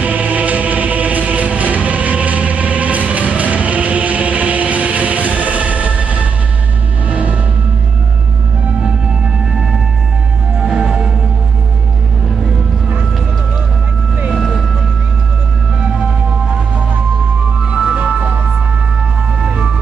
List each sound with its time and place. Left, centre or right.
0.0 s music: right
10.6 s music: centre
14.3 s vehicle: centre
17.6 s music: right
19.4 s music: centre